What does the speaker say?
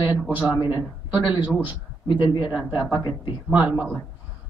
Osaaminen, todellisuus, miten viedään tämä paketti maailmalle.